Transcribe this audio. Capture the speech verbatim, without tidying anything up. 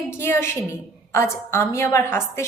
এগিয়ে আসেনি, আজ আমি আবার হাসতে।